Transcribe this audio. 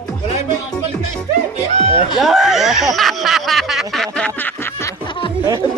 Wala ba yung Valentine's Day?